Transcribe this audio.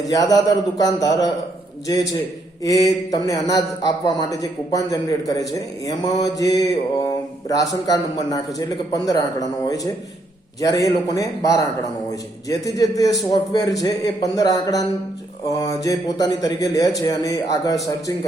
જ્યાદાતર દુકાનદાર જે છે એ તમને અનાજ આપવા માટે જે કૂપન જનરેટ કરે છે, એમાં જે ration card number નાખે છે, એટલે કે 15 આંકડાનો હોય છે, જ્યારે એ લોકોને 12 આંકડાનો હોય છે. જેથી જે તે સોફ્ટવેર છે એ 15 આંકડા જે પોતાની તરીકે લે છે અને આગળ સર્ચિંગ.